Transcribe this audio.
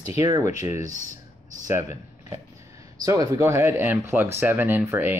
To here, which is 7. Okay. So if we go ahead and plug 7 in for a